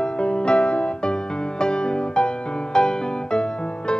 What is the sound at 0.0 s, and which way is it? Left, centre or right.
Music, left.